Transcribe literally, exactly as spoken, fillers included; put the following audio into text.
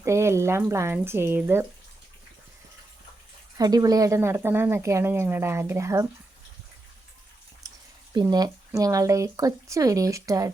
എല്ലാം പ്ലാൻ ചെയ്ത് അടിപൊളിയായിട്ട് നടത്തണമെന്നൊക്കെയാണ് ഞങ്ങളുടെ ആഗ്രഹം. പിന്നെ ഞങ്ങളുടെ ഈ കൊച്ചു വീഡിയോ ഇഷ്ടമായിട്ട്.